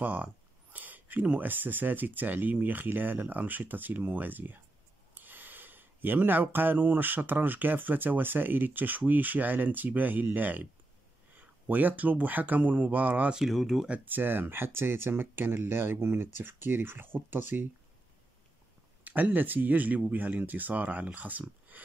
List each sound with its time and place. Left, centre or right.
0.0 s speech: right
13.5 s speech: centre
14.0 s speech: right
19.0 s speech: right